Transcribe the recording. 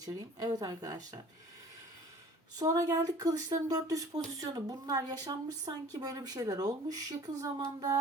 Geçireyim. Evet arkadaşlar. Sonra geldik kılıçların dörtlüsü pozisyonu. Bunlar yaşanmış sanki, böyle bir şeyler olmuş yakın zamanda.